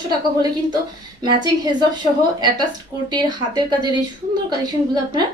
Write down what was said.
টাকা হলে কিন্তু ম্যাচিং হেজাব সহ অ্যাটাচড কোটির হাতের কাজের এই সুন্দর কালেকশনগুলো আপনারা।